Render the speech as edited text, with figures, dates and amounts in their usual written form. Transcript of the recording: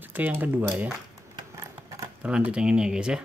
Ke yang kedua ya. Kita lanjut yang ini ya guys ya.